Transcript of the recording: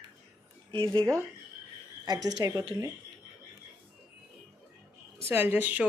ఈజీగా అడ్జస్ట్ అయిపోతుంది. So I just show.